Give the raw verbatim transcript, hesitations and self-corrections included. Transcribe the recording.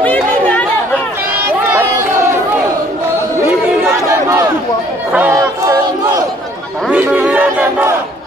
Huit millions de morts.